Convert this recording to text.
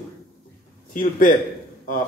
Thilpek.